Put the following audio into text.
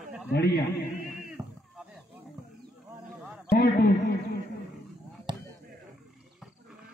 बढ़िया। 4-2।